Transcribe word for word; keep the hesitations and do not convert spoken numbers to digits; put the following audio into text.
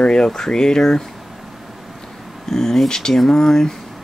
Stereo Creator and H D M I.